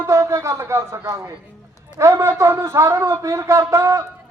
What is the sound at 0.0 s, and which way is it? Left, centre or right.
A man's voice, right.